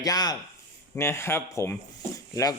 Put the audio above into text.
ยากนะครับผม แล้ว